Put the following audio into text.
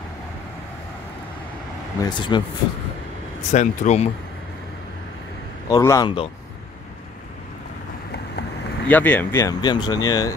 My jesteśmy w centrum Orlando. Ja wiem, że nie.